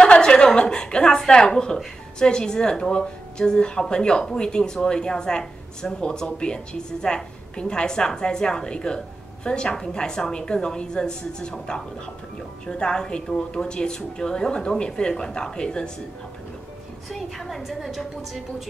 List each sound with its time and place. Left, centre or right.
0.0 s speech: centre
17.1 s a woman's voice: centre